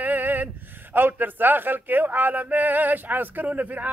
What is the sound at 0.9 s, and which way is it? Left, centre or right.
Speech, right.